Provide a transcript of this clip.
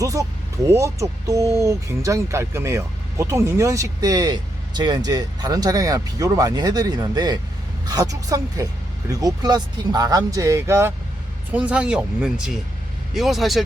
조수석 도어 쪽도 굉장히 깔끔해요. 보통 2년식 때 제가 이제 다른 차량이랑 비교를 많이 해드리는데 가죽 상태 그리고 플라스틱 마감재가 손상이 없는지 이걸 사실.